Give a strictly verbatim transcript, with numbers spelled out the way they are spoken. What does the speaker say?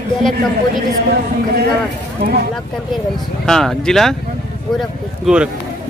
विद्यालय composite school Khajuraho, block Campierganj. हाँ, जिला गोरखपुर। गोरखपुर।